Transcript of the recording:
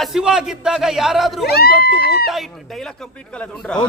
ಹಸಿವಾಗಿದ್ದಾಗ ಯಾರಾದ್ರೂ ಒಂದೊತ್ತು ಊಟ ಇಟ್ಟು, డైలాగ్ కంప్లీట్ కాలేదు.